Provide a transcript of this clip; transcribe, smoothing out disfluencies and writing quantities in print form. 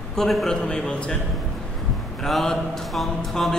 কবি প্রথমেই বলছেন, রাত থমথমে।